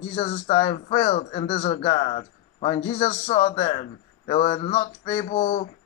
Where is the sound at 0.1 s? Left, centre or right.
Centre.